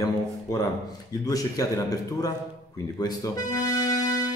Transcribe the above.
Abbiamo ora il 2 cerchiato in apertura, quindi questo.